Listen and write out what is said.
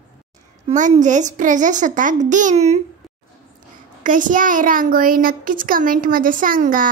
म्हणजेच प्रजासत्ताक दिन. कशी आहे रांगोळी नक्कीच कमेंटमध्ये सांगा.